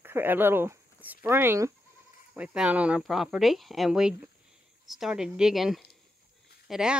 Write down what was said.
A little spring we found on our property, and we started digging it out.